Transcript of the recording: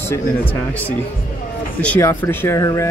Sitting in a taxi. Did she offer to share her ride?